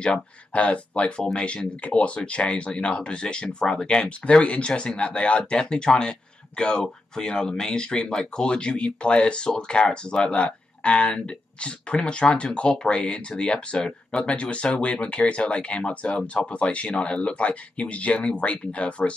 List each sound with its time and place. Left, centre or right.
0.0 s speech: left